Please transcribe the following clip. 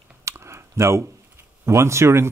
Now, once you're in